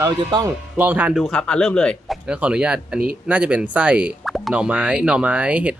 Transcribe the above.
เราจะต้องลองทานดูครับอ่ะเริ่มเลยแล้วขออนุญาตอันนี้น่าจะเป็นไส้หน่อไม้เห็ด